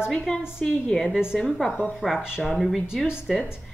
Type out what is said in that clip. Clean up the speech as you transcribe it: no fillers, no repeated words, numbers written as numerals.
As we can see here, this improper fraction, we reduced it.